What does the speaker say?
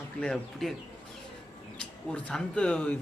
மக்களே, அப்படியே ஒரு சந்த.